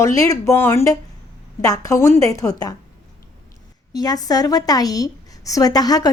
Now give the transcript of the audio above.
Solid bond दाखवून देत होता. या सर्व ताई स्वतः.